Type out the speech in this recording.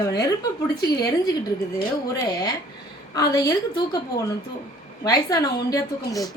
நெருப்பை பிடிச்சி எரிஞ்சுக்கிட்டு இருக்குது ஊரே. அதை எதுக்கு தூக்க போகணும்? வயசான ஒண்டியாக தூக்க முடியாது.